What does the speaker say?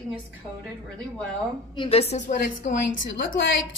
Is coated really well. This is what it's going to look like.